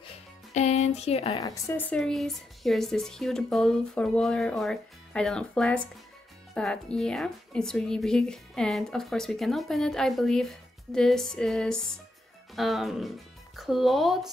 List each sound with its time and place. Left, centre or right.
0.6 s speech: left
1.4 s speech: centre